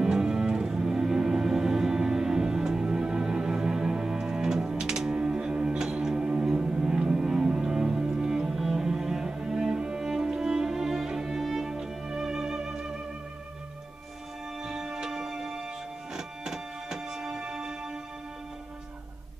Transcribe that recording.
(no speech)